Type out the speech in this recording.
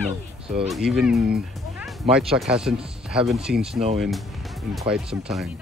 So even my truck haven't seen snow in quite some time.